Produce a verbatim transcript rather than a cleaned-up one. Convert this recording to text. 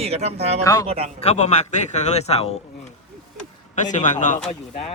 นี่ก็ทำทาว่า เขา บ่ดัง เขาบ่มักเด้เขาก็เลยเสา ไม่สิมักเนาะ เราก็อยู่ได้